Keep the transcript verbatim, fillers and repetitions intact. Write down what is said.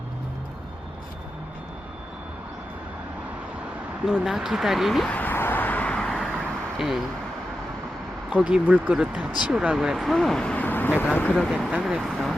너 나 기다리니? 예. 거기 물그릇 다 치우라 그래서 내가 그러겠다 그랬어.